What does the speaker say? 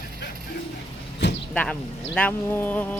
Damo, damo.